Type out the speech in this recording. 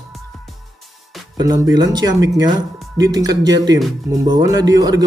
Penampilan ciamiknya di tingkat Jatim membawa Nadeo Arga.